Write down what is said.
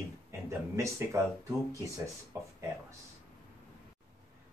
And the mystical two kisses of Eros.